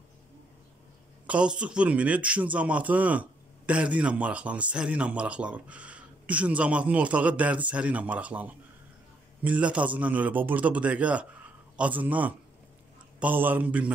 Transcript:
Kalstuk vurmayın, düşün cəmaatın dərdi ilə maraqlanın, səri ilə maraqlanın. Düşün cəmaatın ortalığa dərdi səri ilə maraqlanın. Millət acından ölür. Bax burada bu dəqiqə acından balalarımı bilmirəm.